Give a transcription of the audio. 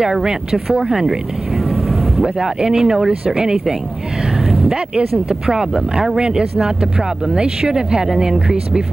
Our rent to 400 without any notice or anything. That isn't the problem. Our rent is not the problem. They should have had an increase before.